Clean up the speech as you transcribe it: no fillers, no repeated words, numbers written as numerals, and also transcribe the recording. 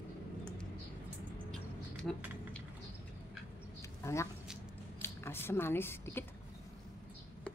Enak, asam manis sedikit.